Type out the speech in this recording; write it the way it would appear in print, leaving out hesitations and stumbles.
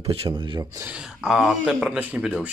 Pečeme, že jo. A to je pro dnešní video.